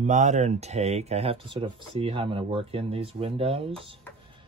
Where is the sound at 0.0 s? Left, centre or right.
Right.